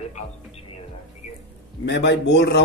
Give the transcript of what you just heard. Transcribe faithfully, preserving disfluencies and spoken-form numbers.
पास कुछ नहीं रहा, ठीक है। मैं भाई बोल रहा हूँ।